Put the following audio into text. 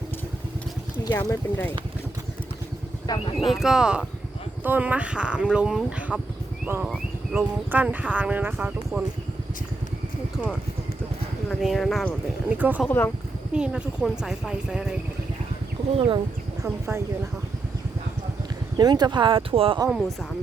ยาวไม่เป็นไร นี่ก็ ต้นมะขามล้มทับ ล้มกั้นทางเลยนะคะ ทุกคน นี่ก็ ระเนระนาดหมดเลยอันนี้ก็เขากำลังนี่นะทุกคนสายไฟสายอะไร เขาก็กำลังทำไฟอยู่นะคะ เดี๋ยววิ่งจะพาทัวร์อ้อมหมู่3